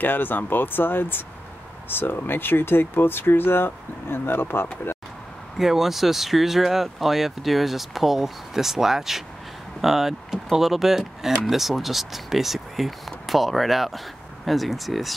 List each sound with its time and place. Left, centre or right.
0.0 s speech: left
4.9 s a sound: left
5.6 s speech: centre